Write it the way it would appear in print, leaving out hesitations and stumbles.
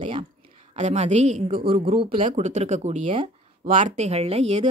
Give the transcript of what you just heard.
இல்லையா? அதை மாதிரி இங்கே ஒரு குரூப்பில் கொடுத்துருக்கக்கூடிய வார்த்தைகளில் எது